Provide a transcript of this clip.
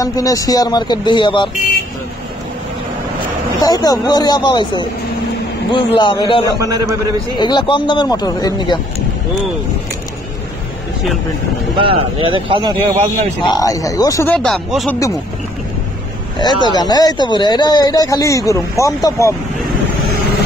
পিনে share market দেখি আবার। তাই তো বড়িয়া পাইছে, বুঝলাম। এটা এগুলা কম দামের মোটর এমনি। হাই হাই, ওষুধের দাম, ওষুধ দিমু। এই তো গান, এই তো বড়িয়া, এটা খালি ই করুম, কম তো কম।